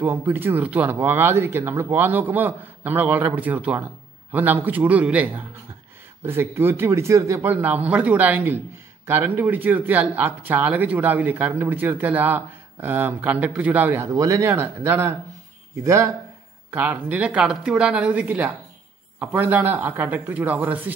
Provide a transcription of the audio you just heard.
പിടിച്ച് നിർത്തുവാണ്, പോകാതിരിക്കാൻ. നമ്മൾ പോകാൻ നോക്കുമ്പോൾ നമ്മുടെ കോളറെ പിടിച്ച് നിർത്തുവാണ്. അപ്പം നമുക്ക് ചൂട് വരൂലേ? ഒരു സെക്യൂരിറ്റി പിടിച്ച് നിർത്തിയപ്പോൾ നമ്മൾ ചൂടായെങ്കിൽ കറണ്ട് പിടിച്ച് നിർത്തിയാൽ ആ ചാലക ചൂടാവില്ലേ? കറണ്ട് പിടിച്ച് നിർത്തിയാൽ ആ കണ്ടക്ടർ ചൂടാവില്ലേ? അതുപോലെ തന്നെയാണ്. എന്താണ് ഇത്? കറണ്ടിനെ കടത്തിവിടാൻ അനുവദിക്കില്ല. അപ്പോഴെന്താണ്? ആ കണ്ടക്ടർ ചൂടാവും.